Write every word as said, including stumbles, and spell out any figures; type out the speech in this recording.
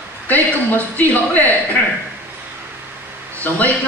કંઈક મસ્તી હવે સમય.